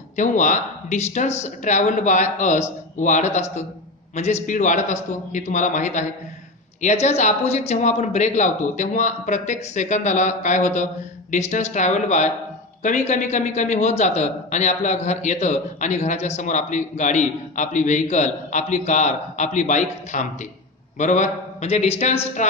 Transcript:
तेव्हा distance travelled by us वाढत असतं, म्हणजे स्पीड वाढत असतो, हे तुम्हाला माहीत आहे. याच्याच अपोजिट जेव्हा आपण ब्रेक लावतो तेव्हा प्रत्येक सेकंदाला काय होतं? Distance travelled by कमी कमी कमी कमी होत जातं आणि आपलं घर येतं आणि घराच्या समोर आपली गाडी, आपली व्हेकल, आपली कार, आपली बाईक थांबते, बरोबर? म्हणजे डिस्टन्स.